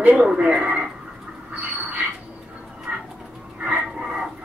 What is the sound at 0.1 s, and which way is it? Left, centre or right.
Speech, centre.